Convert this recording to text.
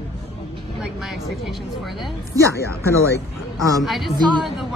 Like my expectations for this? Yeah, kind of like I just saw the